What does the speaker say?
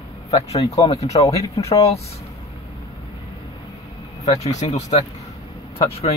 Factory climate control heater controls. Factory single stack touchscreen.